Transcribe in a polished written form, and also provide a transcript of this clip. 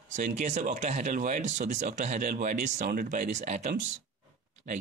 So in case of octahedral void, so this octahedral void is surrounded by these atoms like